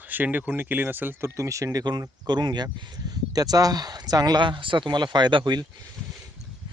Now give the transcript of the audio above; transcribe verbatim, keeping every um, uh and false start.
शेंडे खुडणी केली नसेल तर तुम्ही शेंडे खुडणी करून घ्या, त्याचा चांगला असा तुम्हाला फायदा होईल.